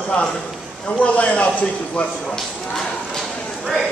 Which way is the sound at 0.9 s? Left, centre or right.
Left.